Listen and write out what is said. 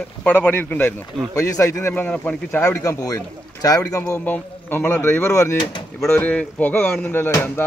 ഇവിടെ പണിയെടുക്കുന്നുണ്ടായിരുന്നു. അപ്പൊ ഈ സൈറ്റിൽ നമ്മളങ്ങനെ പണിക്ക് ചായ കുടിക്കാൻ പോവായിരുന്നു. ചായ കുടിക്കാൻ പോകുമ്പോൾ നമ്മളെ ഡ്രൈവർ പറഞ്ഞ് ഇവിടെ ഒരു പുക കാണുന്നുണ്ടല്ലോ, എന്താ?